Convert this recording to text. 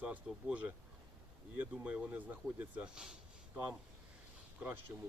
Царство Боже. І я думаю, вони знаходяться там, в кращому.